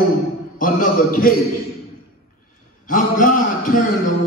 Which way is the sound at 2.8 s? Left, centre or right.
Left.